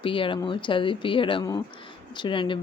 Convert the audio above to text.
చదివిపియడము చూడండి.